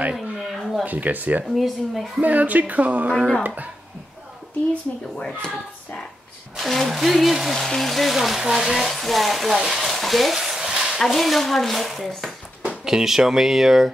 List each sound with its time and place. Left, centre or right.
0.1 s a sound: centre
0.8 s speech: right
1.5 s speech: centre
2.2 s speech: right
5.1 s speech: centre
6.5 s speech: centre
9.5 s speech: centre
9.8 s stir: centre
11.0 s speech: centre
12.8 s speech: centre